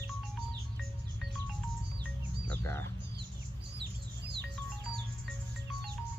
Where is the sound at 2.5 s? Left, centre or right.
Centre.